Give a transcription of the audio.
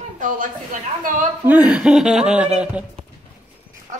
Oh, Lexi's like, I'll go up for it.